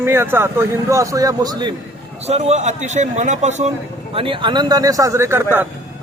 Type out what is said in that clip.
याचा तो हिंदू असो या मुस्लिम, सर्व अतिशय मनापासून आणि आनंदाने साजरे करतात.